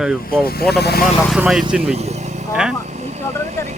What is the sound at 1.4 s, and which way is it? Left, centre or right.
Speech, centre.